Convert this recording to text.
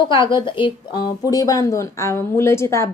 कागद एक पुडी बांधून मुलं जिथं.